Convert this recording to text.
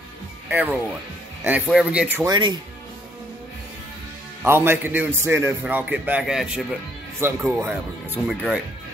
Everyone. And if we ever get 20, I'll make a new incentive and I'll get back at you, but something cool will happen. It's gonna be great.